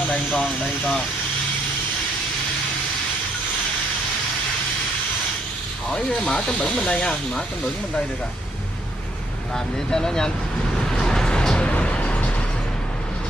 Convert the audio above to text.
Đây con, đây con. Hỏi mở cánh bửng bên đây nha, mở cánh bửng bên đây được rồi. Làm vậy cho nó nhanh.